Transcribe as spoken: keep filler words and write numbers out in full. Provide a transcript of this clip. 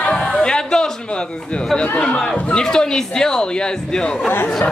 Я должен был это сделать. Я должен. Никто не сделал, я сделал.